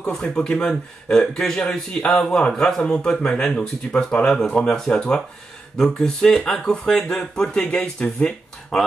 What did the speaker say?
Coffret Pokémon que j'ai réussi à avoir grâce à mon pote Mylan. Donc si tu passes par là, grand merci à toi. Donc c'est un coffret de Polteageist V. Voilà,